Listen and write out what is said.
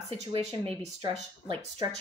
situation, maybe stretching.